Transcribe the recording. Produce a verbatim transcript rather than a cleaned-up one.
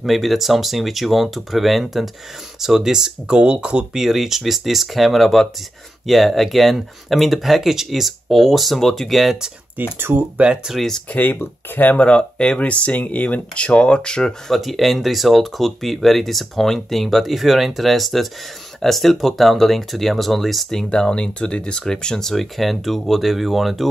Maybe that's something which you want to prevent, and so this goal could be reached with this camera. But yeah, again, I mean, the package is awesome what you get, the two batteries, cable, camera, everything, even charger, but the end result could be very disappointing. But if you're interested, I still put down the link to the Amazon listing down into the description, so you can do whatever you wanna do.